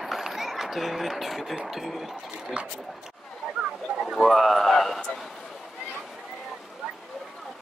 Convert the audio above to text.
우와.